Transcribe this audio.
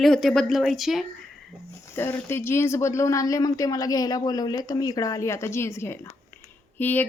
होते बदलवायचे, तर ते जीन्स बदलवून आणले. मग ते मला घ्यायला बोलवले, तर मी इकडं आली आता जीन्स घ्यायला. ही एक.